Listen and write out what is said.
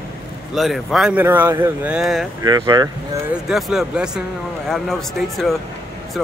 Love the environment around here, man. Yes, sir. Yeah, it's definitely a blessing. Add another state to the